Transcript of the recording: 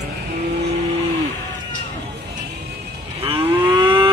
(no speech)